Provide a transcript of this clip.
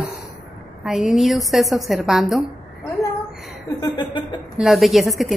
Ahí han ido ustedes observando. Hola. Las bellezas que tiene.